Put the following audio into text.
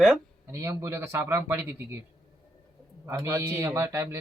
એમ? અને એમ બોલ્યો કે સાપરામાં પડી હતી ટિકિટ. અમે અમારા ટાઈમ.